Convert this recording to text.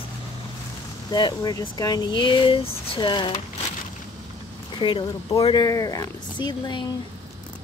That we're just going to use to create a little border around the seedling.